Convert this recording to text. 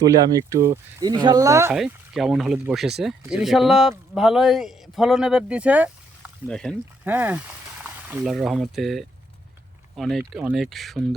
তুলে আমি একটু ইনশাল্লাহ দেখাই কেমন হলুদ বসেছে। এই যে দেখুন, ইনশাল্লাহ ভালোই ফলন এবার দিছে। দেখেন। হ্যাঁ, আল্লাহর রহমতে অনেক অনেক সুন্দর।